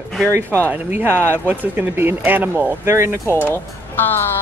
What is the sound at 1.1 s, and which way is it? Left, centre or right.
Speech, left.